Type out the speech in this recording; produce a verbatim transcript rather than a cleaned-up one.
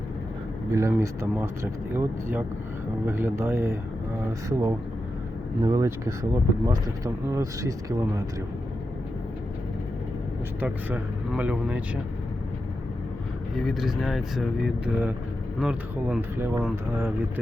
Біля міста Мастрихт. І от як виглядає е, село. Невеличке село під Мастрихтом, ну, шість кілометрів. Ось так все мальовниче. І відрізняється від Норд Холланд, Флеволанд, від.